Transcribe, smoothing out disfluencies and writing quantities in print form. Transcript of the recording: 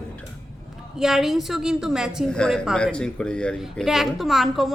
এটা। ইয়ারিংসও কিন্তু ম্যাচিং করে পাবেন। ম্যাচিং করে ইয়ারিং পেয়ে যাবেন। এটা একদম আনকমন।